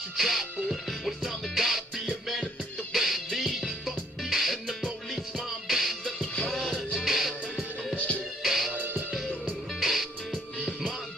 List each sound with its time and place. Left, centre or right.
0.2 s music: centre
8.7 s music: right
9.8 s music: centre